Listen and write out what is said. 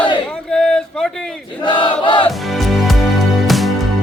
Congress party.